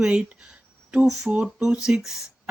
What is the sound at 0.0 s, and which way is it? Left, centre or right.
A woman's voice, centre.